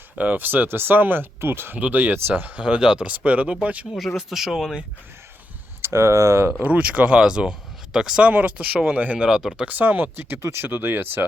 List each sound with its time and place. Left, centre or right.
0.2 s speech: right
2.6 s speech: centre
3.1 s speech: right
3.9 s speech: centre
5.8 s speech: right
6.6 s speech: right
8.3 s speech: right
9.1 s speech: centre
9.6 s speech: right